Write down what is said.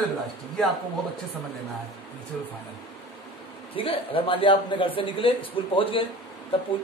Velocity, ये आपको बहुत अच्छे समझ लेना है, इनिशियल फाइनल, ठीक है। अगर मान लिया आप अपने घर से निकले, स्कूल पहुंच गए, तब